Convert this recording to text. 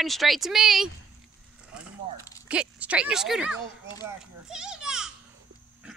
Straight to me. On your mark. Get straighten your scooter. Go back here.